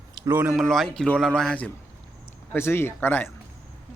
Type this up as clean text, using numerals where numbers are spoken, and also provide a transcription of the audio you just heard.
โลนึงมัน100กิโลละ150ไปซื้ออีกก็ได้